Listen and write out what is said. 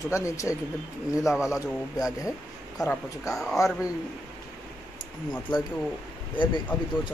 चुका। नीचे एक नीला वाला जो बैग है ख़राब हो चुका है। और भी मतलब कि वो ये भी अभी दो।